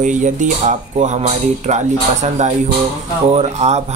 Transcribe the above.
यदि आपको हमारी ट्राली पसंद आई हो और आप।